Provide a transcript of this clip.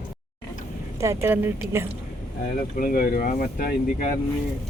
ടാറ്റ കണ്ടിട്ടില്ല. അയാളെപ്പോഴും കയറും. ആ മറ്റേ ഹിന്ദിക്കാരന്.